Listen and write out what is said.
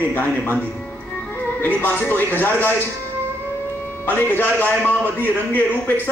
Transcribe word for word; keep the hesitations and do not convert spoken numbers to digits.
ગાયને બાંધી દી. એની પાસે તો એક હજાર ગાય છે અને એક હજાર ગાયમાં બધી રંગે રૂપ એક.